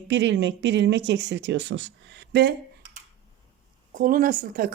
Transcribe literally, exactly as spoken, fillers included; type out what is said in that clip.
Bir ilmek, bir ilmek eksiltiyorsunuz. Ve kolu nasıl tak